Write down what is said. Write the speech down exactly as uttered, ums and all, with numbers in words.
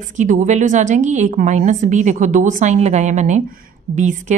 की दो वैल्यूज आ जाएंगी, एक माइनस बी, देखो दो साइन लगाए हैं मैंने, बी स्क्वायर।